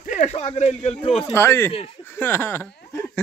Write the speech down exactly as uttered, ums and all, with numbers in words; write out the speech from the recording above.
Peixe, a grelha que ele trouxe. Aí.